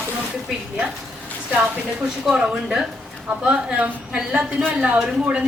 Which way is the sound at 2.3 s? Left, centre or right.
Centre.